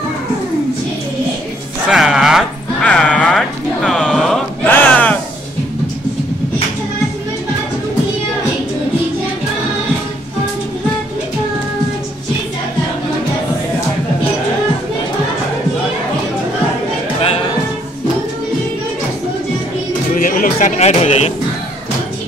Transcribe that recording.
6 7 8 9 10। एक हाथ में 5 उंगलियां, 1 2 3 4 5, और एक हाथ में 5, 6 7 8 9 10। एक हाथ में 5 उंगलियां, एक हाथ में 5, 2 2 10 हो जाती। वो लोग साथ ऐड हो जाइए।